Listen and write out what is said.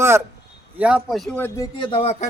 या पशुवैद्यकीय दवाखान्यात.